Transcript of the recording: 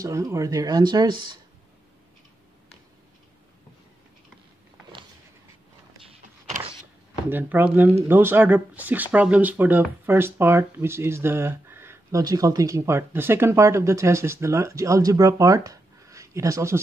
Or their answers. And then problem, those are the 6 problems for the first part, which is the logical thinking part. The second part of the test is the algebra part. It has also